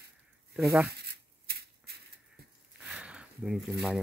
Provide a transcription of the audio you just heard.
들어가. 눈이 좀 많이.